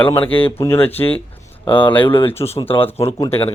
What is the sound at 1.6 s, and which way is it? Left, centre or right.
Speech, left.